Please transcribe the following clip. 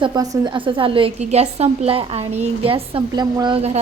पासून असं चालू आहे की गॅस संपला आहे आणि गॅस संपल्यामुळं घरात.